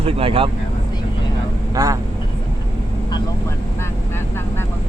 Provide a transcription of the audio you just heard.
สึกหน่อยครับ นะ อารมณ์เหมือนนั่งรถ